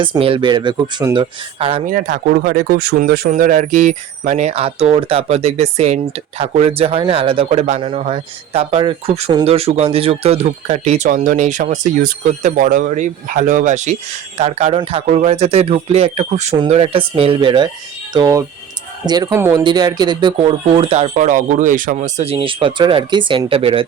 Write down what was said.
Smell বেরোবে খুব সুন্দর। আর আমি না ঠাকুর ঘরে খুব সুন্দর সুন্দর আর কি মানে আতর, তারপর দেখবে সেন্ট ঠাকুরের যে হয় না আলাদা করে বানানো হয়, তারপর খুব সুন্দর সুগন্ধিযুক্ত ধূপকাঠি, চন্দন এই সমস্ত ইউজ করতে বরাবরই ভালোবাসি। তার কারণ ঠাকুর ঘরে যাতে ঢুকলে একটা খুব সুন্দর একটা স্মেল বেরোয়। তো যেরকম মন্দিরে আর কি দেখবে কর্পূর, তারপর অগুরু এই সমস্ত জিনিসপত্রের আর কি সেন্টটা বেরোয়।